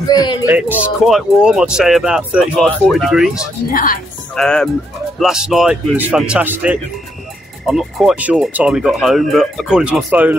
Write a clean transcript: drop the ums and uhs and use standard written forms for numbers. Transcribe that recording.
Really warm. It's quite warm, I'd say about 35, 40 degrees. Nice. Last night was fantastic. I'm not quite sure what time we got home, but according to my phone,